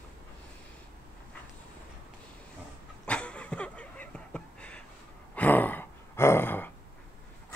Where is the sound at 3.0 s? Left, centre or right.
Centre.